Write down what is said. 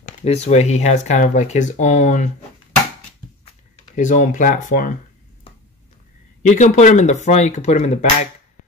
This way he has kind of like his own platform. You can put him in the front, you can put him in the back.